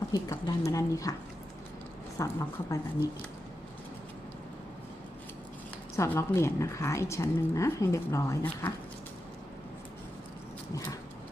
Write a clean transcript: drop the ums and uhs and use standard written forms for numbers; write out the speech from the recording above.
พลิกกลับด้านมาด้านนี้ค่ะ สอดล็อกเข้าไปแบบนี้ สอดล็อกเหรียญนะคะ อีกชั้นหนึ่งนะ ให้เรียบร้อยนะคะ นี่ค่ะ